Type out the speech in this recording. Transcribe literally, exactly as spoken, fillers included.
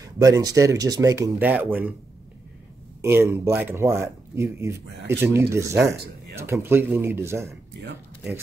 But instead of just making that one in black and white, you, you've it's a new design. It's a completely new design. Yep.